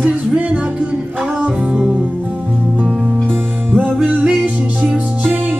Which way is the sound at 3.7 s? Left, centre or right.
Right.